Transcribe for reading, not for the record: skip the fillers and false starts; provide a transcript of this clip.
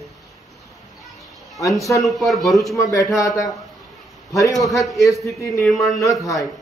અનશન ઉપર ભરૂચમાં બેઠા હતા. ફરી વખત એ સ્થિતિ નિર્માણ ન થાય.